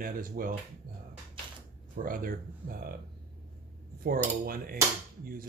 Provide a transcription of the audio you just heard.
As well for other 401A users.